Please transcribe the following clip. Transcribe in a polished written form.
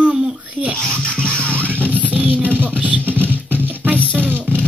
Imamo hljeb. Sine Bože. E pa sad ovo.